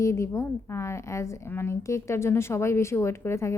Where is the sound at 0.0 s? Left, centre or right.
Left.